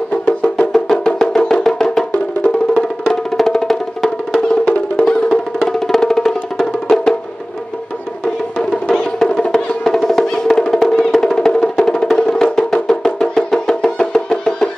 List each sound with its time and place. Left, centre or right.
0.1 s music: left
0.8 s music: centre
8.5 s music: centre